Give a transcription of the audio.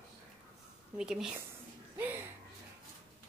Mickey.